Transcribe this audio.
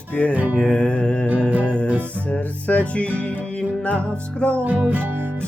Serce ci na wskroś.